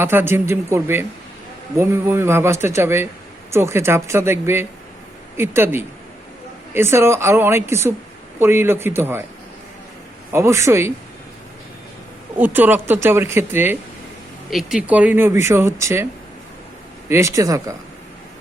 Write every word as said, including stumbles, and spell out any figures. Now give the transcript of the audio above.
মাথা ঝিমঝিম করবে, বমি বমি ভাব আসতে চাবে, চোখে ঝাপসা দেখবে ইত্যাদি। এছাড়াও আরও অনেক কিছু পরিলক্ষিত হয়। অবশ্যই উচ্চ রক্তচাপের ক্ষেত্রে একটি করণীয় বিষয় হচ্ছে রেস্টে থাকা।